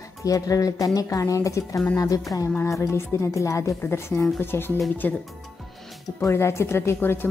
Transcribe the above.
തിയേറ്ററുകളിൽ തന്നെ കാണേണ്ട ചിത്രമെന്ന അഭിപ്രായമാണ് റിലീസ് ദിനത്തിൽ ആദ്യ പ്രദർശനങ്ങൾക്കു ശേഷം ലഭിച്ചത്. ഇപ്പോഴിതാ ചിത്രത്തെക്കുറിച്ച്.